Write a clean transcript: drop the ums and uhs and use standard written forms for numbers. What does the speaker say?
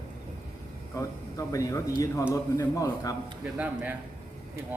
เขาต้องไปนี่เขาดียึดฮอดรถมันเนี่ยเมาหรอครับ เวียดนามแหมที่หอ